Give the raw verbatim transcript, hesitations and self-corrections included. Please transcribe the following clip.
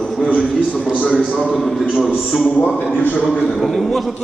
Ми вже дійсно про сервіс авто тут, якщо сумувати, більше години. Не може.